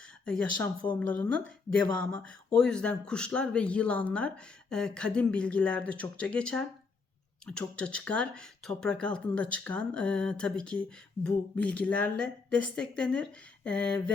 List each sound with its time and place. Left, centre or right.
0.0 s a woman's voice: centre